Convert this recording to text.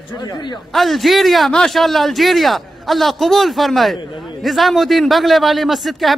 Algeria, माशाअल्लाह Algeria, अल्लाह कबूल फरमाए। निज़ामुद्दीन बंगले वाली मस्जिद के।